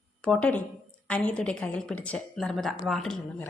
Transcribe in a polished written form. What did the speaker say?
പോട്ടെടി. അനിയത്തിയുടെ കയ്യിൽ പിടിച്ച് നർമ്മദ വാർഡിൽ നിന്നും ഇറങ്ങി.